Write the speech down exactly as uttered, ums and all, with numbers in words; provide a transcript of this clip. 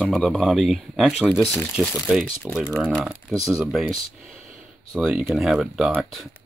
Some of the body. Actually, this is just a base, believe it or not. This is a base so that you can have it docked.